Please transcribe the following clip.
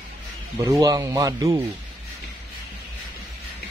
Beruang madu.